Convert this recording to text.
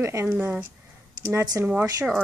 And the nuts and washer are